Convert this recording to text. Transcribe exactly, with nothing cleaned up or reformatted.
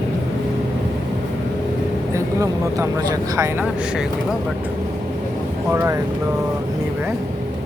এগুলো মূলত আমরা যা খাই না সেগুলো, বাট ওরা এগুলো নিবে।